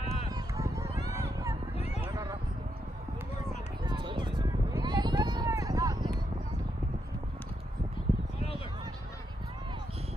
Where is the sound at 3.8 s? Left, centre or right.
Centre.